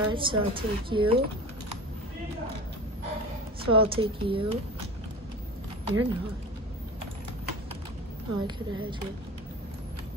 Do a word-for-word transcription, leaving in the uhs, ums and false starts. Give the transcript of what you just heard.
Alright, so I'll take you. So I'll take you. You're not. Oh, I could have had you.